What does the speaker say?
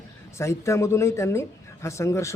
साहित्यामधूनही त्यांनी हा संघर्ष.